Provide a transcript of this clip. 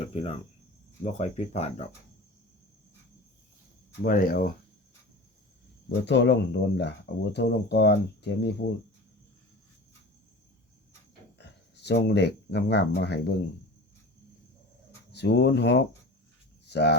พี่น้อง บ่ค่อยผิดพลาดดอก บ่ได้เอาเบอร์โทรลงโดนละเอาเบอร์โทรลงก่อนเที่มีผู้ ส่งเลขงามๆมาให้เบิ่ง 063